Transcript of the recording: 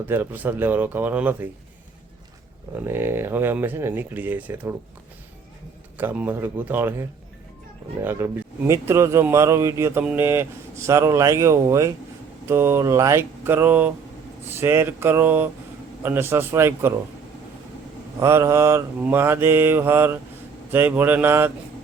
અત્યારે પ્રસાદ લેવા રોકાવાના નથી. અને હવે અમે છે ને નીકળી જઈએ છીએ, થોડુંક કામમાં થોડીક ઉતાવળ છે. અને આગળ મિત્રો, જો મારો વિડીયો તમને સારો લાગ્યો હોય તો લાઈક કરો, શેર કરો અને સબસ્ક્રાઈબ કરો. હર હર મહાદેવ, હર જય ભોળેનાથ.